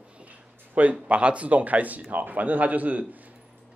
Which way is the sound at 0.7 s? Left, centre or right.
Right.